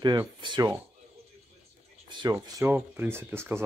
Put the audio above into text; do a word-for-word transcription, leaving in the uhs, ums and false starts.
Все. Все, все, в принципе, сказал.